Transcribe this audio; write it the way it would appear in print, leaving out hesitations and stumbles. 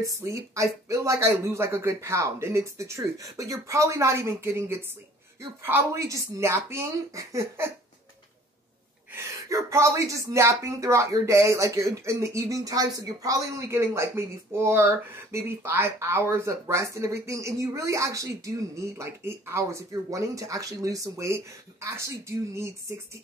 Sleep, I feel like I lose like a good pound, and it's the truth. But you're probably not even getting good sleep. You're probably just napping. You're probably just napping throughout your day, like you're in the evening time. So you're probably only getting like maybe 4, maybe 5 hours of rest and everything. And you really actually do need like 8 hours. If you're wanting to actually lose some weight, you actually do need 6 to